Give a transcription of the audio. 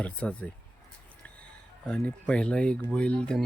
घरचाच आहे. आणि पहिला एक बैल त्यांना.